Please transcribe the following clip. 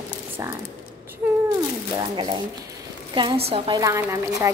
Saan? Diba, ang galing. Kaso, kailangan namin lagi.